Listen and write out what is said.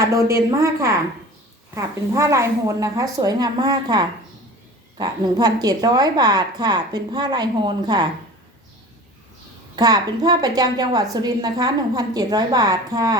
โดดเด่นมากค่ะ ค่ะ เป็นผ้าลายโฮนนะคะ สวยงามมากค่ะ ค่ะ1,700 บาทค่ะ เป็นผ้าลายโฮนค่ะ ค่ะ เป็นผ้าประจำจังหวัดสุรินทร์นะคะ1,700 บาทค่ะ